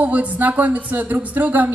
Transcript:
Знакомиться друг с другом.